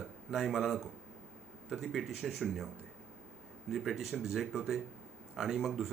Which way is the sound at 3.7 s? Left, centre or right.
Centre.